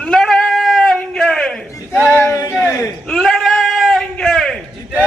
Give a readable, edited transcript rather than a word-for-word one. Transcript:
लड़ेंगे, लड़ेंगे।